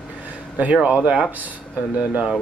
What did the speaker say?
Now here are all the apps, and then